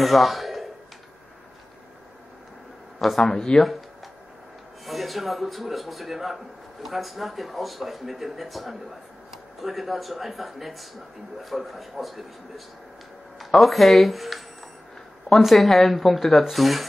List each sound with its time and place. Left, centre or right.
0.0 s a sound: centre
3.0 s speech: centre
3.3 s speech: centre
4.8 s a man's voice: centre